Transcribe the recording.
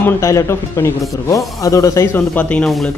Common டாய்லெட்டும் fit பண்ணி கொடுத்துருக்கோம். அதோட சைஸ் வந்து பார்த்தீங்கன்னா உங்களுக்கு.